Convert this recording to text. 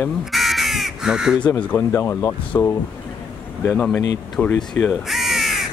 Now tourism has gone down a lot, so there are not many tourists here.